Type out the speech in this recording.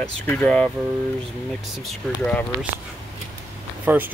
Screwdrivers, mix of screwdrivers. First